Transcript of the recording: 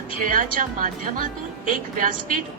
खेळाच्या माध्यमातून एक व्यासपीठ.